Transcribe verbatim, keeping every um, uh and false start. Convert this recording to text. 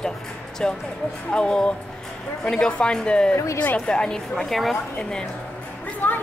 Stuff. So I will. We're gonna go find the stuff that I need for my camera, and then.